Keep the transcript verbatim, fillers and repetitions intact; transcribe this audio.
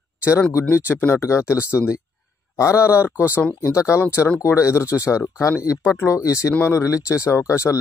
Charan good news చెప్పినట్టుగా తెలుస్తుంది. ఆర్ఆర్ఆర్ కోసం ఇంతకాలం చరణ్ కూడా ఎదురుచూశారు. కానీ ఇప్పట్లో ఈ సినిమాను రిలీజ్ చేసే అవకాశాలు.